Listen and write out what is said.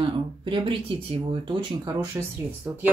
Приобретите его, это очень хорошее средство. Вот я